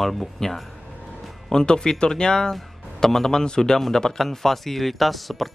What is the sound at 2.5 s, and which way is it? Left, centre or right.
Speech, centre.